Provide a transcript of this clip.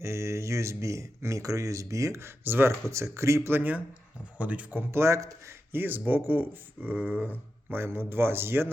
USB, micro USB. Зверху це кріплення, входить в комплект. І збоку маємо два з'єднання.